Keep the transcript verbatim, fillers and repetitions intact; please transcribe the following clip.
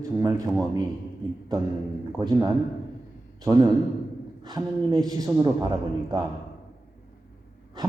정말 경험이 있던 거지만 저는 하느님의 시선으로 바라보니까.